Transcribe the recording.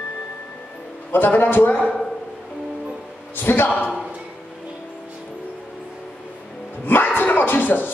What have you done to her? Speak out. The mighty name of Jesus.